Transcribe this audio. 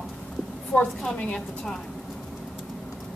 Forthcoming at the time.